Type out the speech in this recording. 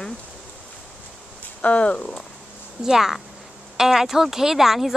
Oh. Yeah. And I told Cade that, and he's